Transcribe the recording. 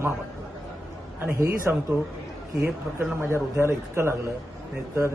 मागतो आणि हेही सांगतो की हे प्रकरण माझ्या हृदयाला इतकं लागलं, नाही तर.